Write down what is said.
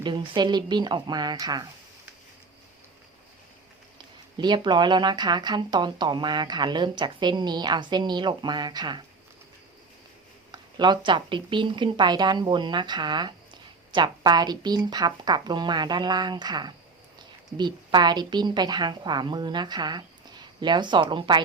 ดึงเส้นริบบิ้นออกมาค่ะ เรียบร้อยแล้วนะคะ ขั้นตอนต่อมาค่ะ เริ่มจากเส้นนี้เอาเส้นนี้หลบมาค่ะ เราจับริบบิ้นขึ้นไปด้านบนนะคะ จับปลายริบบิ้นพับกลับลงมาด้านล่างค่ะ บิดปลายริบบิ้นไปทางขวามือนะคะ แล้วสอดลงไป